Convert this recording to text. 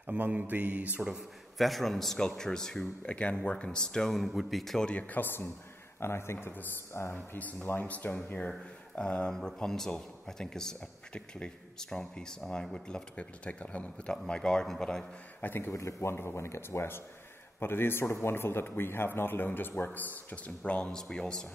Among the sort of veteran sculptors who again work in stone would be Claudia Cussen, and I think that this piece in limestone here, Rapunzel, I think is a particularly strong piece, and I would love to be able to take that home and put that in my garden, but I think it would look wonderful when it gets wet. But it is sort of wonderful that we have not alone just works just in bronze, we also